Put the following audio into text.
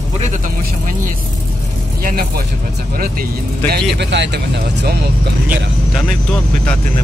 Говорити, тому що я не хочу про це говорити і навіть не питайте мене о цьому в коментарях. Та ніхто питати не.